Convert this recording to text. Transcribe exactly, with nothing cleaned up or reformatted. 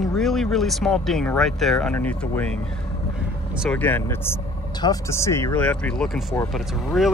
Really, really small ding right there underneath the wing. So again, it's tough to see. You really have to be looking for it, but it's a really